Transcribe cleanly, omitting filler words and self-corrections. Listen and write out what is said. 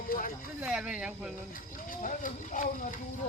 แล่นไปหยังเพิ่น